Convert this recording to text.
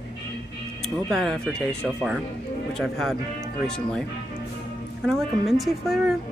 A little bad aftertaste so far, which I've had recently. Kind of like a minty flavor.